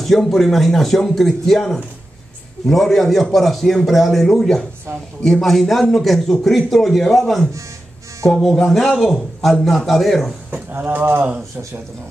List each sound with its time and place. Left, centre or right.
0.0 s a man's voice: centre
8.6 s a man's voice: centre
10.7 s speech: right